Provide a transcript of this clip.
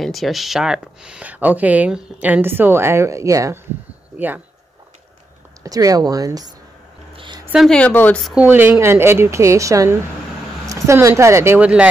You're sharp. Okay, and so yeah. Three of Wands. Something about schooling and education. Someone thought that they would.